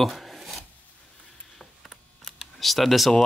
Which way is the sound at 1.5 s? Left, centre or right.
Centre.